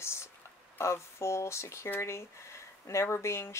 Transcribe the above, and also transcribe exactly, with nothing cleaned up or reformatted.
Of full security, never being